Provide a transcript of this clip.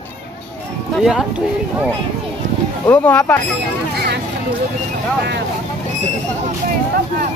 Iya, antri. Oh. Lu mau apa?